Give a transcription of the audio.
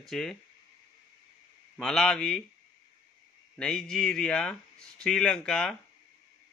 Malawi, Nigeria, Sri Lanka.